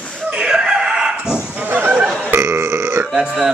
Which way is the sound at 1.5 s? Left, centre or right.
Right.